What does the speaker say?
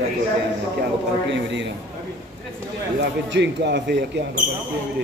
You can't go on the plane with it, you know. You have to drink coffee, you can't go on the plane with it.